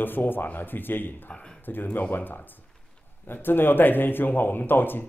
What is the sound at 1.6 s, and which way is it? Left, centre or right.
A man's voice, left.